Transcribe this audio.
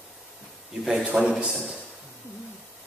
You pay 20%.